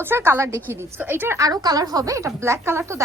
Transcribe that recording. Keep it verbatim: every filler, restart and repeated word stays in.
Colour দেখিয়ে দিচ্ছি। তো এটার আরো কালার হবে, এটা ব্ল্যাক কালার তো।